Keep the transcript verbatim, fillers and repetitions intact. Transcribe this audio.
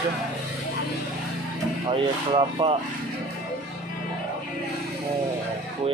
Air kelapa. Oh, kuih.